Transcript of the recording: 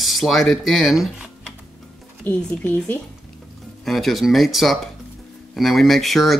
Slide it in. Easy peasy. And it just mates up. And then we make sure